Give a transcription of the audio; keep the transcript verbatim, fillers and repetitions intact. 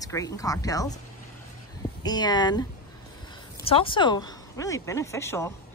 It's great in cocktails. And it's also really beneficial.